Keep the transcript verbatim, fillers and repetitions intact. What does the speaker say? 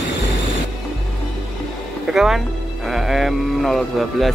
Oke kawan, H M nol dua belas.